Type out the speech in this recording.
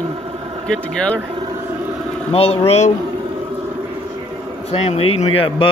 Get together. Mullet roe. Family eating. We got